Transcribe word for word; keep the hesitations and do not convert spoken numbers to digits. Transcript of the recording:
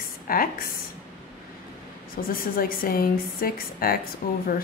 X. So this is like saying six x over